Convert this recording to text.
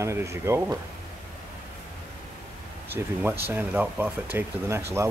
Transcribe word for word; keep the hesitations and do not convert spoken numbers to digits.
It as you go over. See if you can wet sand it out, buff it, take it to the next level.